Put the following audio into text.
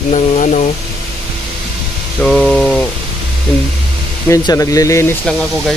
Ng ano. So minsan naglilinis lang ako, guys.